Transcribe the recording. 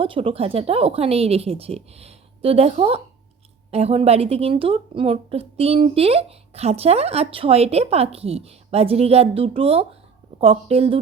ছোটো খাঁচাটা ওখানেই রেখেছে। তো দেখো এখন বাড়িতে কিন্তু মোট 3টে খাঁচা আর 6টে পাখি, বাজরিগার দুটো, ককটেল।